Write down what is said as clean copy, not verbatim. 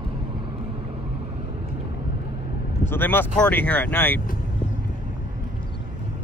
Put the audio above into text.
So they must party here at night.